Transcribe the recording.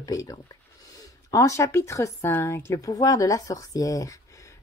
Donc. En chapitre 5, le pouvoir de la sorcière.